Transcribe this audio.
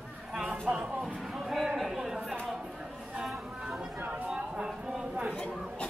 好。